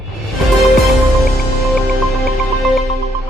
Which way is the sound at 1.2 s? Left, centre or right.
Centre.